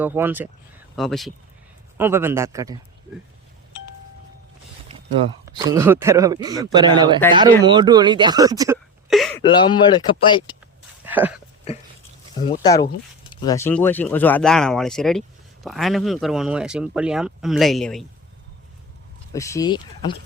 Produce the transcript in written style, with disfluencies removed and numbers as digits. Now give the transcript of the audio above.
Phone છે. તો પછી હું ભાઈ દાંત કાઢે. જો સિંગો ઉતારવા પરાણે તારું મોઢું નહીં ત્યાં છું લંબડ ખપાઈટ. હું ઉતારું છું. જો આ સિંગો હોય, સિંગો જો આ દાણા વાળી છે, રેડી. તો આને શું કરવાનું હોય? સિમ્પલી આમ આમ લઈ લેવાય, પછી આમ.